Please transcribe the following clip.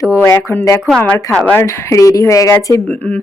তো এখন দেখো আমার খাবার রেডি হয়ে গেছে।